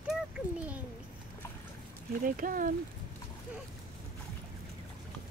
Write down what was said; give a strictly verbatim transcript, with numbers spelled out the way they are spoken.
Ducklings. Here they come.